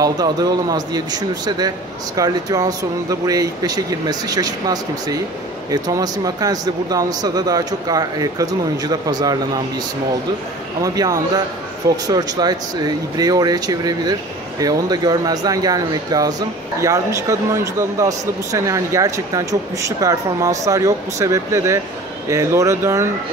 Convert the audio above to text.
Dalda aday olamaz diye düşünülse de Scarlett Johansson'un da buraya ilk beşe girmesi şaşırtmaz kimseyi. Thomasin McKenzie de burada anılsa da daha çok kadın oyuncuda pazarlanan bir isim oldu. Ama bir anda Fox Searchlight ibreyi oraya çevirebilir. Onu da görmezden gelmemek lazım. Yardımcı kadın oyuncu dalında aslında bu sene hani gerçekten çok güçlü performanslar yok. Bu sebeple de Laura Dern